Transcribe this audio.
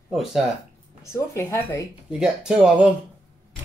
Oh, it's there. It's awfully heavy. You get two of them.